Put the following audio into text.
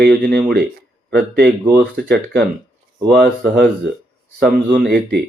योजनेमुळे प्रत्येक गोष्ट चटकन व सहज समजून येते.